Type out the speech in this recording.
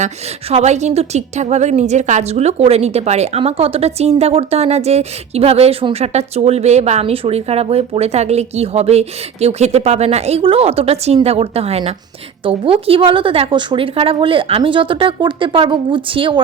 সবাই কিন্তু ঠিকঠাকভাবে নিজের কাজগুলো করে নিতে পারে। আমাকে অতটা চিন্তা করতে হয় না যে কীভাবে সংসারটা চলবে বা আমি শরীর খারাপ হয়ে পড়ে থাকলে কি হবে, কেউ খেতে পাবে না, এইগুলো অতটা চিন্তা করতে হয় না। তবুও কী বলো তো, দেখো শরীর খারাপ হলে আমি যতটা করতে পারবো গুছিয়ে।